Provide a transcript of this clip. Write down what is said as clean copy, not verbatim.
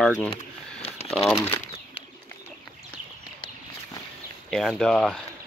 Garden. And